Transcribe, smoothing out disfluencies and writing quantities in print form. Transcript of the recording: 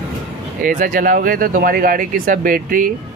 ऐसा चलाओगे तो तुम्हारी गाड़ी की सब बैटरी।